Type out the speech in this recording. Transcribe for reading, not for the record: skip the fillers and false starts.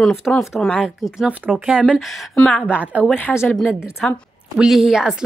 نفطروا كامل مع بعض. أول حاجة البنات درتها واللي هي أصلا.